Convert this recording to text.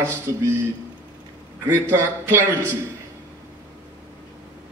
Has to be greater clarity.